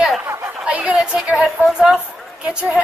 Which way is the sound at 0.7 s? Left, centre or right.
Centre.